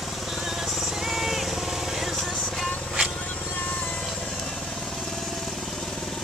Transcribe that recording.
I see is a sky full of light.